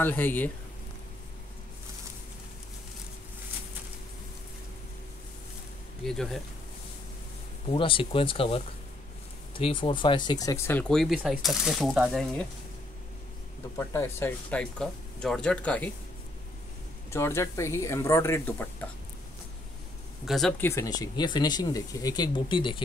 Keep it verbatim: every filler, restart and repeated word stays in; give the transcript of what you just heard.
है ये। ये जो है पूरा सीक्वेंस का work, three four five six X L कोई भी साइज तक के सूट आ जाएंगे। दुपट्टा इस साइड टाइप का जॉर्जेट का ही, जॉर्जेट पे ही एम्ब्रॉयडरीड दुपट्टा, गजब की फिनिशिंग। ये फिनिशिंग देखिए, एक एक बूटी देखिए।